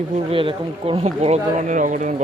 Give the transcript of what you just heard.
পূর্বে এরকম কোনো বড় ধরনের অঘটন।